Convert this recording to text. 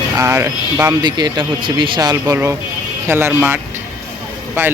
আর বাম দিকে এটা হচ্ছে বিশাল বড় খেলার মাঠ।